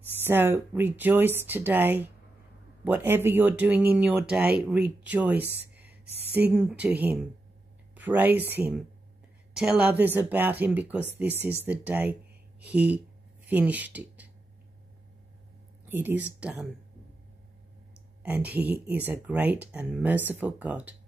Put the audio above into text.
So rejoice today. Whatever you're doing in your day, rejoice. Sing to him. Praise him. Tell others about him, because this is the day he finished it. It is done. And he is a great and merciful God.